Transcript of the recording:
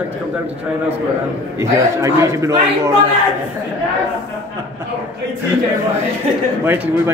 To come down to train us, but I meet him in Oranmore. Michael, we might.